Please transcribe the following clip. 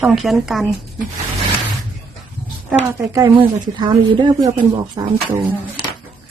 ต้องเขียนกัน แต่ว่าใกล้ๆ มื้อก็สิถามอีกเด้อ เพื่อเพิ่นบอกสามตัว